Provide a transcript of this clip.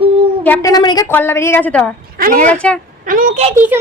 Captain আমেরিকার কল্লা বেরিয়ে গেছে তো, ভেঙে গেছে। আমি ওকে কিছু।